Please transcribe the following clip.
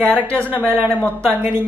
ക്യാരക്ടേഴ്സിന്റെ മേലാണ് മൊത്തം അങ്ങനെ.